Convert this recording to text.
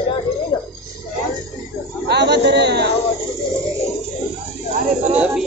हाँ।